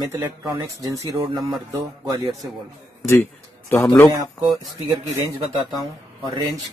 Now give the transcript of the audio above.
Amit electronics, Jinsi road number 2, Gwalior से बोल रहा हूँ। जी, तो हम लोग मैं आपको स्पीकर की रेंज बताता हूँ और रेंज।